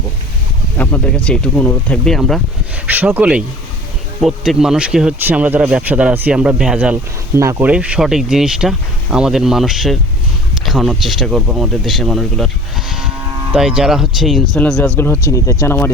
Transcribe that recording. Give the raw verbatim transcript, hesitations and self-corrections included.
আপনাদের কাছে এটুকু অনুরোধ থাকবে, আমরা সকলেই প্রত্যেক মানুষকে হচ্ছে আমরা যারা ব্যবসাদার আছি আমরা ভেজাল না করে সঠিক জিনিসটা আমাদের মানুষের খাওয়ানোর চেষ্টা করব, আমাদের দেশের মানুষগুলোর। তাই যারা হচ্ছে ইন্স্যুরেন্স গাছগুলো হচ্ছে নিতে চান আমার।